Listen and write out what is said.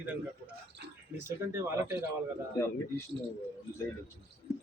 విధంగా కూడా మీ second time alert అయి రావాలి కదా. పిటిషన్ వన్ side వచ్చింది.